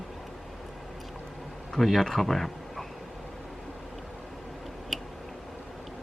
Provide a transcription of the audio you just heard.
ก็ยัดเข้าไปครับ